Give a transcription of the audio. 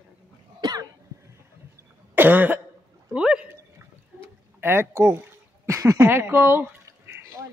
Ui. Eco. Eco.